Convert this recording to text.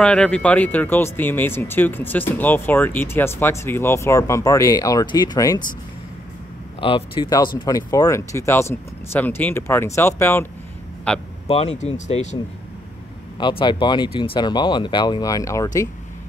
Alright everybody, there goes the amazing two consistent low floor ETS Flexity low floor Bombardier LRT trains of 2024 and 2017 departing southbound at Bonnie Doon Station outside Bonnie Doon Center Mall on the Valley Line LRT.